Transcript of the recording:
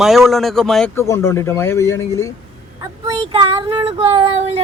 മഴ കൊള്ളണൊക്കെ മഴയൊക്കെ കൊണ്ടോണ്ടിട്ടോ, മഴ പെയ്യാണെങ്കിൽ. അപ്പൊ ഈ കാറിനുള്ളിൽ കൊള്ളാവൂല.